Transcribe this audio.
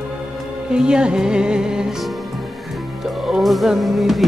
Ella es toda mi vida.